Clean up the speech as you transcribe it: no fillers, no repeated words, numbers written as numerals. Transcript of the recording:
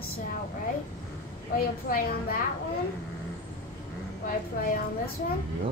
Out, right? Will you play on that one? Will I play on this one?